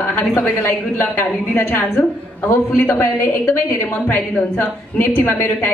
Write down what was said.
हामी सबैको लागि गुड लक हामी दिन चाहन्छौँ। होपफुली तपाईँहरूले एकदमै धेरै मन पराइदिनुहुन्छ नेप्टीमा मेरो।